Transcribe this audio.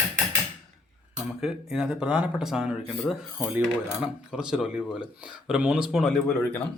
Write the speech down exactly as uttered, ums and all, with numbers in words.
നമുക്ക് ഇതിനകത്ത് പ്രധാനപ്പെട്ട സാധനം ഒഴിക്കേണ്ടത് ഒലീവ് ഓയിലാണ്. കുറച്ചൊരു ഒലീവ് ഓയിൽ, ഒരു മൂന്ന് spoon olive oil ഒഴിക്കണം.